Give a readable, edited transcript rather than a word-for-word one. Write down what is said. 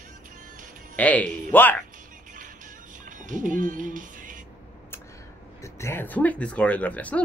Hey, what? Ooh. The dance. Who make this choreography? I still